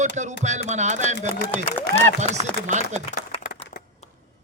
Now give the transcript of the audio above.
కోట్ల రూపాయలు మన ఆదాయం పెరుగుతుంది, మన పరిస్థితి మారుతుంది.